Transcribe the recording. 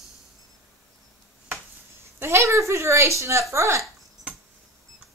They have refrigeration up front.